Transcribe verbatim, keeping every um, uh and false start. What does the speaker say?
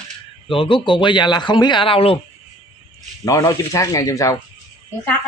Rồi cuối cùng bây giờ là không biết ở đâu luôn. Nói nói chính xác nha chứ sao. Chính xác.